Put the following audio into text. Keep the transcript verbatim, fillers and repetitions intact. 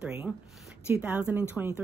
Three, two thousand twenty-three.